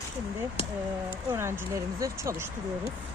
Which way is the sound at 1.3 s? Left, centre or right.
Centre.